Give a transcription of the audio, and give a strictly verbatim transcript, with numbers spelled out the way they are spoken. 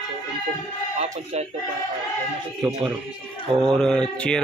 तो उनको आप पंचायत तो के ऊपर और चेयर।